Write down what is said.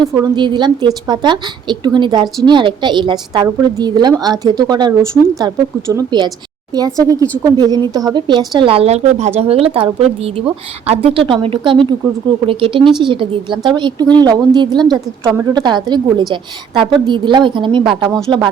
ফোড়ন দিয়ে দিলাম তেজপাতা, একটুখানি দারচিনি আর একটা এলাচ। তার উপরে দিয়ে দিলাম থেতো করা রসুন, তারপর কুচনো পেঁয়াজ। পেঁয়াজটাকে কিছুক্ষণ ভেজে নিতে হবে। পেঁয়াজটা লাল লাল করে ভাজা হয়ে গেলে তার উপরে দিয়ে দিব অর্ধেকটা টমেটোকে আমি টুকরো টুকরো করে কেটে নিয়েছি, সেটা দিয়ে দিলাম। তারপর একটুখানি লবণ দিয়ে দিলাম যাতে টমেটোটা তাড়াতাড়ি গলে যায়। তারপর দিয়ে দিলাম এখানে আমি বাটা মশলা।